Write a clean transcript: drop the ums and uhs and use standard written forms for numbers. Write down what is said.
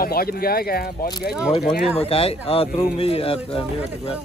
Bỏ trên ghế kìa, bỏ trên ghế. Mỗi người mỗi cái. Throw me at me.